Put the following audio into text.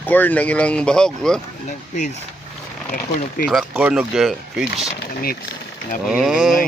Corn ang ilang bahog, ba? Nag page. Crack corn o page. Crack corn og feeds. Mix. Oh.